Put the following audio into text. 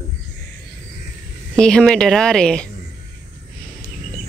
ये हमें डरा रहे हैं।